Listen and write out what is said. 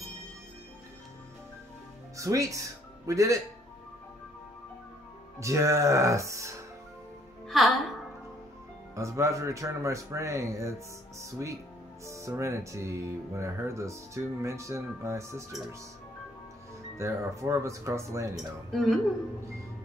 Sweet! We did it! Yes! Huh? I was about to return to my spring. Its sweet serenity when I heard those two mention my sisters. There are four of us across the land, you know. Mm.